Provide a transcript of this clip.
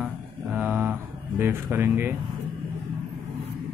Left करेंगे।